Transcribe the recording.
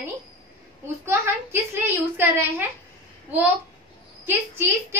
यानी उसको हम किस लिए यूज कर रहे हैं, वो किस चीज के।